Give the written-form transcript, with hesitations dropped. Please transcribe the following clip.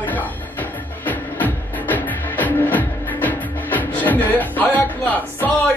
Harika. Şimdi ayaklar sağ.